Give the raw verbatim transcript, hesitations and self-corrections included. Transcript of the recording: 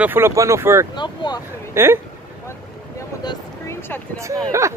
Full up enough work. No more for me. Eh? What? The screenshot in my.